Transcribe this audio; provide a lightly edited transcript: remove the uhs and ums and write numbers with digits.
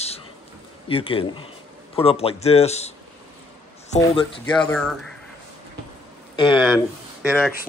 You can put up like this, fold it together, and it actually